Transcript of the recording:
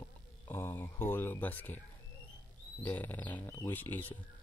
whole basket, that which is.